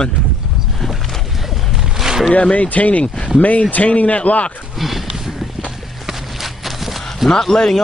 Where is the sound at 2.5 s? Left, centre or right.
Left.